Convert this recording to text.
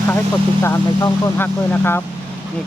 กดติดตามในช่องต้นฮักด้วยนะครับ นี่